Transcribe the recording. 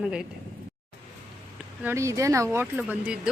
ಚೆನ್ನಾಗೈತೆ ನೋಡಿ. ಇದೇ ನಾವು ಹೋಟ್ಲು ಬಂದಿದ್ದು.